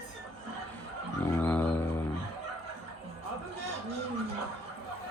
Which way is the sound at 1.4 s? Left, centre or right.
Centre.